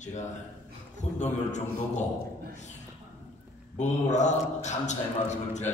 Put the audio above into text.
제가 혼동이 올 정도고 뭐라 감사의 말씀을 드려야.